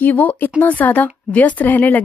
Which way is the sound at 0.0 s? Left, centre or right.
Left.